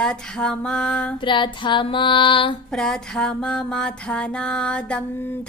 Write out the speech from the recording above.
प्रथमा। प्रथमा। प्रथममथनादं।